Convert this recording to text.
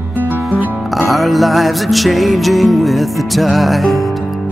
Our lives are changing with the tide.